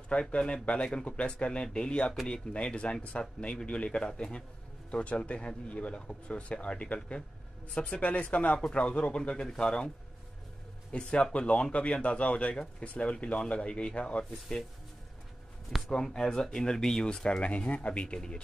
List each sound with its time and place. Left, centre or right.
0.1 s speech: left
10.9 s speech: left
15.9 s speech: centre